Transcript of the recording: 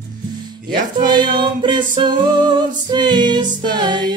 Я в твоем присутствии стою.